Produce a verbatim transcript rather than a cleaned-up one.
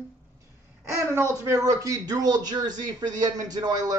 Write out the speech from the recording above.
And an Ultimate Rookie dual jersey for the Edmonton Oilers.